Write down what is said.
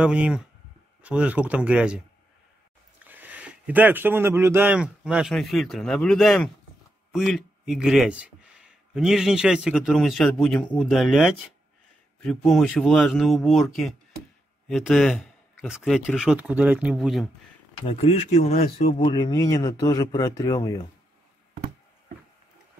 Сравним, посмотрим, сколько там грязи. Итак, что мы наблюдаем в нашем фильтре? Наблюдаем пыль и грязь. В нижней части, которую мы сейчас будем удалять при помощи влажной уборки, это, как сказать, решетку удалять не будем. На крышке у нас все более-менее, но тоже протрем ее.